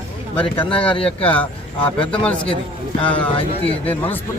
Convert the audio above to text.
మరి కన్నా గారి యొక్క ఆ పెద్ద మనసుకి ఇది ఆయనకి నేను మనస్ఫూర్తి.